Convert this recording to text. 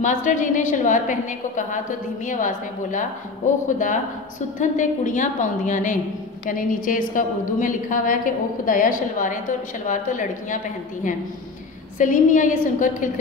Master जी ने शलवार पहनने को कहा तो धीमी आवाज़ में बोला, ओ खुदा, सुत्थन ते कुड़ियाँ पाउंदियाँ ने। यानी नीचे इसका उर्दू में लिखा हुआ है कि ओ खुदाया, शलवार तो लड़कियाँ पहनती हैं। सलीम मियाँ ये सुनकर।